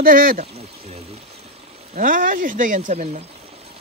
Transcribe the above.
هذا اجي حدايا انت منا.